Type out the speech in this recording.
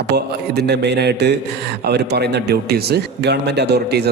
അപ്പോൾ ഇതിന്റെ മെയിനായിട്ട് അവർ പറയുന്ന duties, government authorities.